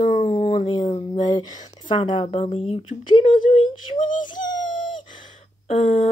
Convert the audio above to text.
And they found out about my YouTube channel, so I just want to see.